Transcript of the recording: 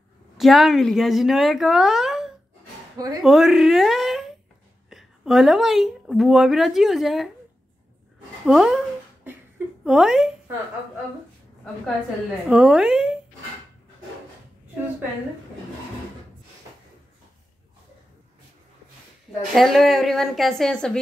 क्या मिल गया जिनोए को? अरे बोलो भाई, बुआ भी राजी हो जाए। ओ ओए, हाँ, अब कहाँ चल रहा है? ओए। शूज पहन ले। हेलो एवरीवन, कैसे हैं सभी?